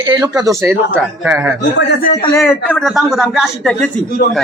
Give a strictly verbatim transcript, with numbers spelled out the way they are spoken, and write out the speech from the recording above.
এই লোকটা দোষে, এই লোকটা। হ্যাঁ হ্যাঁ। ও কইতেছে তাহলে পেঁপেটার দাম কত? আমাকে আশি টাকা কেজি।